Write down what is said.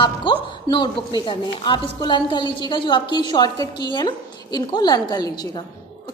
आपको नोटबुक में करने हैं। आप इसको लर्न कर लीजिएगा, जो आपकी शॉर्टकट की है ना, इनको लर्न कर लीजिएगा।